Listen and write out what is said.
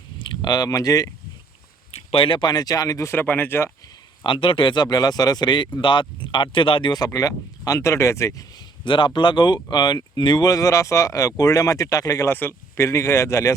म्हणजे पहिल्या पाण्याच्या आणि दुसऱ्या पाण्याच्या अंतर ठेवायचं आपल्याला सरासरी 8 ते 10 दिवस आपल्याला अंतर ठेवायचं आहे. जर आपला गहू निव्वळ जर असा कोरड्या मातीत टाकला गेला असेल, पेरणी झाली.